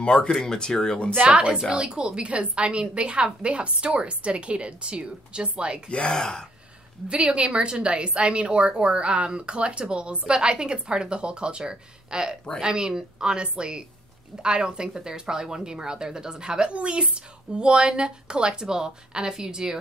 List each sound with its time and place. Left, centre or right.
0.0 s speech: left
0.4 s speech: left
1.1 s a woman's voice: right
1.7 s a woman's voice: right
5.9 s speech: left
6.1 s speech: left
7.2 s a woman's voice: right